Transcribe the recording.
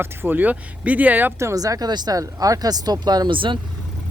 Aktif oluyor. Bir diğer yaptığımız arkadaşlar, arka stoplarımızın.